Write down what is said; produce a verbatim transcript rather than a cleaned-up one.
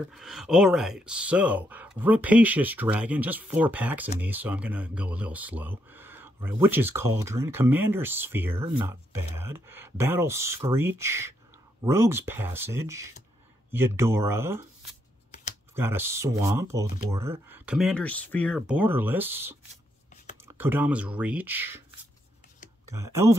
All right, so Rapacious Dragon, just four packs in these, so I'm gonna go a little slow. All right, Witch's Cauldron, Commander Sphere, not bad. Battle Screech, Rogue's Passage, Yedora. We've got a Swamp, Old Border, Commander Sphere, Borderless, Kodama's Reach, got Elven.